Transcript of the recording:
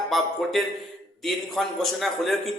বা ভোটের দিনক্ষণ ঘোষণা হলেও কিন্তু।